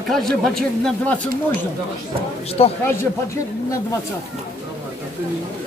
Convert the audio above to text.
Каждый пакет на 20 можно? Что? Каждый пакет на 20.